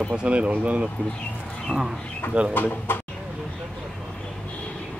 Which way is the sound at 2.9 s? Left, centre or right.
Left.